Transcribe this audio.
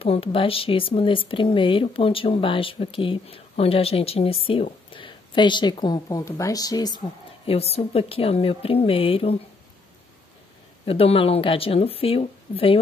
Ponto baixíssimo nesse primeiro pontinho baixo aqui, onde a gente iniciou. Fechei com um ponto baixíssimo, eu subo aqui, ó, meu primeiro, eu dou uma alongadinha no fio, venho.